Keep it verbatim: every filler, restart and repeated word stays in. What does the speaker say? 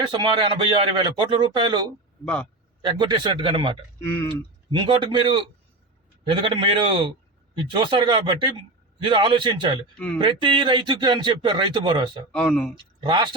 సుమారు ఎనభై ఆరు వేల కోట్ల రూపాయలు బా ఎగ్గొట్టేసినట్టుగా అనమాట. ఉమ్, ఇంకోటి మీరు, ఎందుకంటే మీరు ఇది చూస్తారు కాబట్టి ఇది ఆలోచించాలి. ఉమ్, ప్రతి రైతుకి అని చెప్పారు రైతు భరోసా. అవును. రాష్ట్ర.